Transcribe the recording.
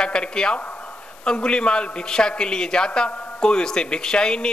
करके आओ। अंगुलीमाल भिक्षा के लिए जाता, कोई उसे भिक्षा ही नहीं।